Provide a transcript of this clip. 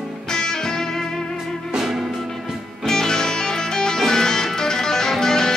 (no speech)